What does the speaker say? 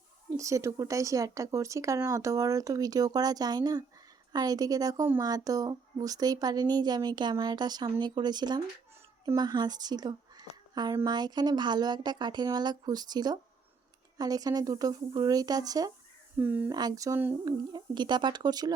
সেটুকুটাই শেয়ারটা করছি, কারণ অত বড় তো ভিডিও করা যায় না। আর এদিকে দেখো মা তো বুঝতেই পারেনি যে আমি ক্যামেরাটা সামনে করেছিলাম, মা হাসছিল। আর মা এখানে ভালো একটা কাঠের মালা খুঁজছিল। আর এখানে দুটো পুরোহিত আছে, একজন গীতা পাঠ করছিল।